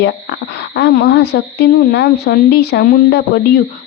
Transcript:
આ મહાશક્તિનું નામ ચંડી ચામુંડા પડ્યું.